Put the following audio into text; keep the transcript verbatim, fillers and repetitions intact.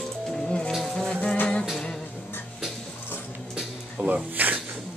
Hello.